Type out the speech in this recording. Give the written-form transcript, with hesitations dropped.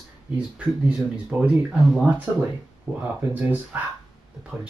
He's put these on his body, and latterly what happens is the punch.